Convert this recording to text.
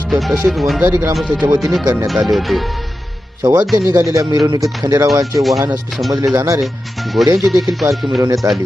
तसेच वंजारी ग्रामस्थांच्या वतीने करण्यात आले होते. सवाद्य निघालेल्या मिरवणुकीत खंडेरावांचे वाहन समजले जाणारे घोड्यांची देखील पालखी मिरवण्यात आली.